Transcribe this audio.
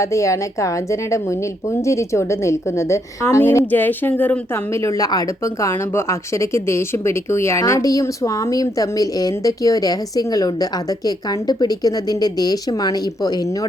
അതെയാണ് കാഞ്ചനയുടെ മുന്നിൽ പുഞ്ചിരിച്ചുകൊണ്ട് നിൽക്കുന്നത്. സ്വാമിയും ജയശങ്കറും തമ്മിലുള്ള അടുപ്പം കാണുമ്പോൾ അക്ഷരയ്ക്ക് ദേഷ്യം പിടിക്കുകയാണ്. ആടിയും സ്വാമിയും തമ്മിൽ എന്തൊക്കെയോ രഹസ്യങ്ങളുണ്ട്. അതൊക്കെ കണ്ടുപിടിക്കുന്നതിന്റെ ദേഷ്യമാണ് ഇപ്പോൾ എന്നോട്.